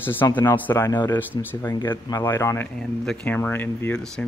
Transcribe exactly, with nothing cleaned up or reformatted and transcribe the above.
This is something else that I noticed. Let me see if I can get my light on it and the camera in view at the same